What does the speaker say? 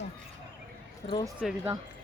Rose செடி தான்.